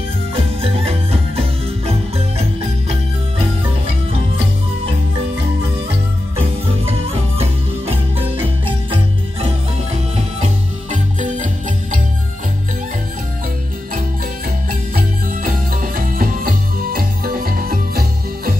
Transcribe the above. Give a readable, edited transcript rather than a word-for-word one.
(no speech)